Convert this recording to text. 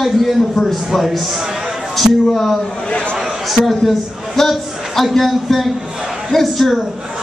Idea in the first place to start this. Let's again thank Mr.